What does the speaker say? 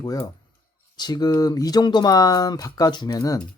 고요. 지금 이 정도만 바꿔주면은.